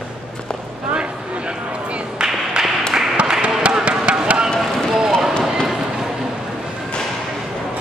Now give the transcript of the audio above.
1-4.